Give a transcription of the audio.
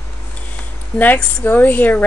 Next, go over here,